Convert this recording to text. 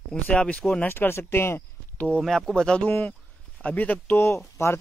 उनसे आप इसको नष्ट कर सकते हैं। तो मैं आपको बता दूं, अभी तक तो।